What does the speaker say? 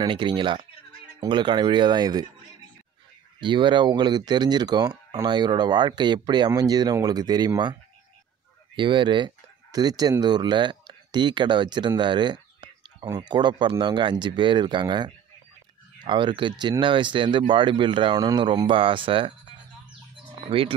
நினைக்கிறீங்களா? உங்களுக்கான வீடியோ தான் இது. இவரை உங்களுக்கு தெரிஞ்சிருக்கும், ஆனால் இவரோட வாழ்க்கை எப்படி அமைஞ்சதுன்னு உங்களுக்கு தெரியுமா? இவர் திருச்செந்தூரில் டீ கடை வச்சுருந்தார். அவங்க கூட பிறந்தவங்க 5 பேர் இருக்காங்க. அவருக்கு சின்ன வயசுலேருந்து பாடி பில்டர் ஆகணும்னு ரொம்ப ஆசை. வீட்டில்.